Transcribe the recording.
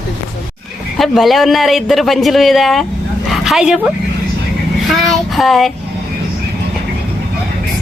భలే ఉన్నారు ఇద్దరు పంచుల మీద. హాయ్ చెప్పు. హాయ్. హాయ్.